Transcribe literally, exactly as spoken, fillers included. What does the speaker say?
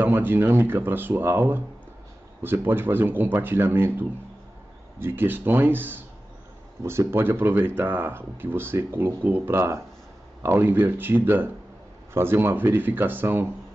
Dar uma dinâmica para a sua aula. Você pode fazer um compartilhamento de questões, você pode aproveitar o que você colocou para aula invertida, fazer uma verificação.